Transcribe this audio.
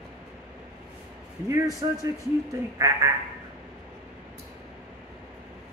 You're such a cute thing. Ah, ah.